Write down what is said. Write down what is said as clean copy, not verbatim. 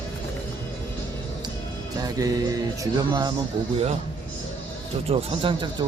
자, 여기 주변만 한번 보고요. 저쪽 선착장 쪽.